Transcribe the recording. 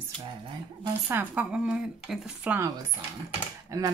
Really. Well, so I've got one with the flowers on, and then